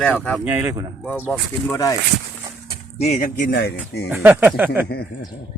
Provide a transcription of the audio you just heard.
แล้วครับ ใหญ่เลยคุณนะ บ่กินบ่ได้ นี่ยังกินได้นี่นี่